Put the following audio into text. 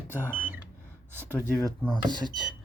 Так, 119.